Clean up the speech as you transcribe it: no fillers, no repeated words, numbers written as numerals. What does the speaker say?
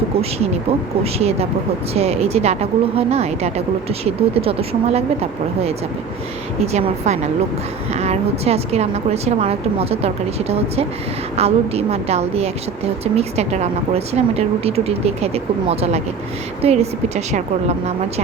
কষিয়ে নিব। কষিয়ে তারপর হচ্ছে এই যে ডাটাগুলো হয় না, এই ডাটাগুলো একটু সিদ্ধ হতে যত সময় লাগবে তারপরে হয়ে যাবে। এই যে আমার ফাইনাল লুক। আর হচ্ছে আজকে রান্না করেছিলাম আর একটা মজার তরকারি, সেটা হচ্ছে আলুর ডিম আর ডাল দিয়ে একসাথে হচ্ছে মিক্সড একটা রান্না করেছিলাম। এটা রুটি টুটি দিয়ে খাইতে খুব মজা লাগে। তো এই রেসিপিটা শেয়ার করলাম না আমার।